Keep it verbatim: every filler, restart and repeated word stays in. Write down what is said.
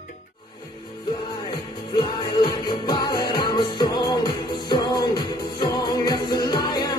Fly, fly like a pilot, I'm a strong, strong, strong as a lion.